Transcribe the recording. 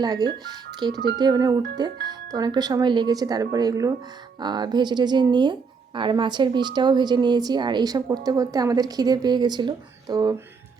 লাগে কেটে টেটে মানে উঠতে, তো অনেকটা সময় লেগেছে। তারপরে এগুলো ভেজে টেজে নিয়ে আর মাছের পিসটাও ভেজে নিয়েছি। আর এইসব করতে করতে আমাদের খিদে পেয়ে গেছিলো, তো।